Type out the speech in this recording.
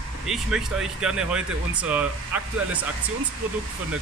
Ich möchte euch gerne heute unser aktuelles Aktionsprodukt von der